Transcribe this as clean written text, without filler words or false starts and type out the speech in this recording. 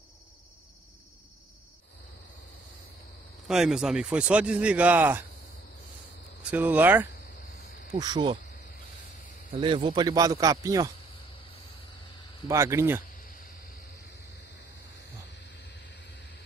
Aí, meus amigos, foi só desligar o celular, puxou. Levou pra debaixo do capim, ó. Bagrinha.